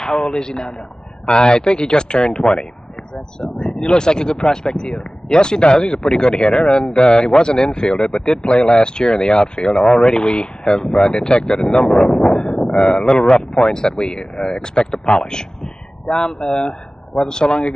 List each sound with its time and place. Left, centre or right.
0.0 s a man's voice: centre
11.6 s speech: centre